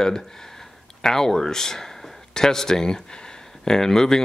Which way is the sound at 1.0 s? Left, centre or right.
Centre.